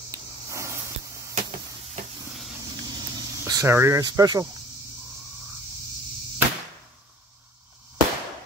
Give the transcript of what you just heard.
Saturday Night Special.